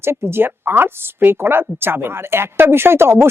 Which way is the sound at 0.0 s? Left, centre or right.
Right.